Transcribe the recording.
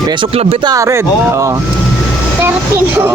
Peso Club bita, Red. Oh. 13.